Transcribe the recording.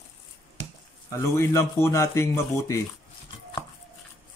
Haluin lang po nating mabuti.